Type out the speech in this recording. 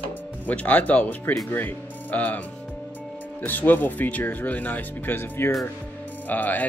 which I thought was pretty great. The swivel feature is really nice because if you're at